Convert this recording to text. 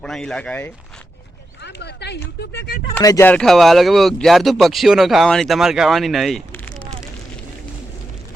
આપણા ઇલાકા એ. અને ઝાડ ખાવા હાલો કે ઝાડ તો પક્ષીઓને ખાવાની, તમારે ખાવાની નહીં.